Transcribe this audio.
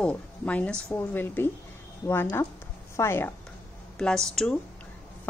4 minus 4 will be 1 up, 5 up, plus 2,